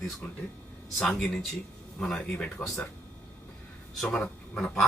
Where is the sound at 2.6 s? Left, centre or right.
Left.